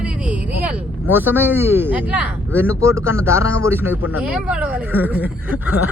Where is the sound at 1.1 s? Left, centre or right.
Centre.